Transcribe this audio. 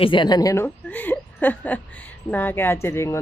వేసానా నేను? నాకే ఆశ్చర్యంగా.